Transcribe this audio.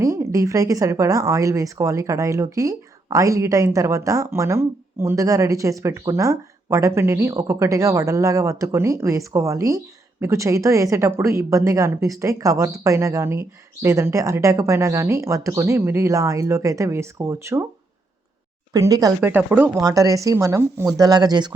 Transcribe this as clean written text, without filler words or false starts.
Deep ఫ్రైకి సరిపడా oil వేసుకోవాలి కడాయిలోకి. ఆయిల్ హీట్ అయిన తర్వాత మనం ముందుగా రెడీ చేసి పెట్టుకున్న వడపిండిని ఒక్కొక్కటిగా వడల్లాగా వత్తుకొని వేసుకోవాలి. మీకు చేయితో వేసేటప్పుడు ఇబ్బందిగా అనిపిస్తే కవర్ పైన కానీ లేదంటే అరిటాకు పైన కానీ వత్తుకొని మీరు ఇలా ఆయిల్లోకి అయితే వేసుకోవచ్చు. పిండి కలిపేటప్పుడు వాటర్ వేసి మనం ముద్దలాగా చేసుకుని.